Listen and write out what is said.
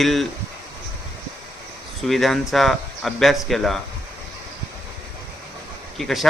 सुविधांचा अभ्यास केला की कशा.